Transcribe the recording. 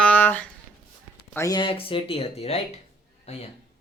આ અહીંયા એક સેટી હતી, રાઈટ? અહીંયા.